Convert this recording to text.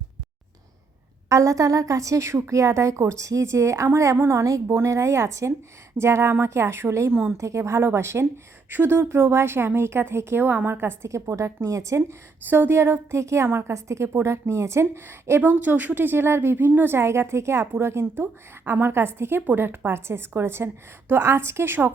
আল্লাহ তাআলার কাছে শুকরিয়া আদায় করছি যে আমার এমন অনেক বোনেরাই আছেন যারা আমাকে আসলেই মন থেকে ভালোবাসেন। সুদূর প্রবাস আমেরিকা থেকেও আমার কাছ থেকে প্রোডাক্ট নিয়েছেন, সৌদি আরব থেকে আমার কাছ থেকে প্রোডাক্ট নিয়েছেন এবং 64 জেলার বিভিন্ন জায়গা থেকে আপুরা কিন্তু আমার কাছ থেকে প্রোডাক্ট পারচেস করেছেন। তো আজকে।